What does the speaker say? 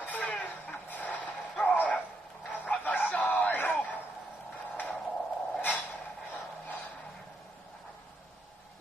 From the side!